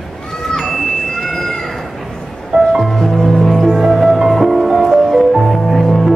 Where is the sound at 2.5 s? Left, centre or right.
Centre.